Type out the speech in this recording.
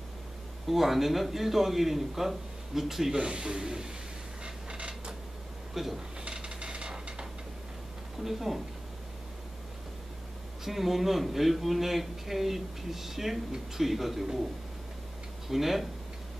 그리고 안에는 1 더하기 1이니까 루트 2가 남거든요. 그죠? 그래서 분모는 L분의 KPC 루트 2가 되고 분의